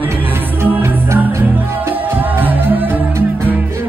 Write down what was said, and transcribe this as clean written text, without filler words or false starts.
Mismo está mejor.